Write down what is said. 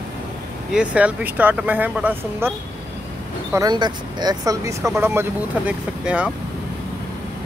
ये self start में है, बड़ा सुंदर। फ्रंट एक्सल भी इसका बड़ा मजबूत है, देख सकते हैं आप।